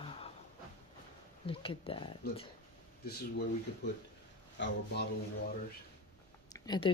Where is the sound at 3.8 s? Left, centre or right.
Left.